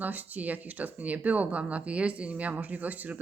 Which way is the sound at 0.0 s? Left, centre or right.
Right.